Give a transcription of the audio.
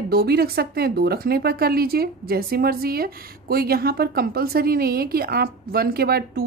दो भी रख सकते हैं, दो रखने पर कर लीजिए, जैसी मर्जी है। कोई यहाँ पर कंपलसरी नहीं है कि आप 1 के बाद 2।